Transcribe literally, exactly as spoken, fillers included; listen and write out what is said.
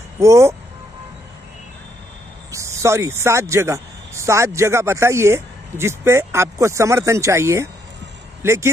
वो सॉरी सात जगह सात जगह बताइए जिस पे आपको समर्थन चाहिए, लेकिन।